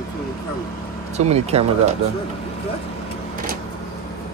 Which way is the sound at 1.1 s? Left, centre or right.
Centre.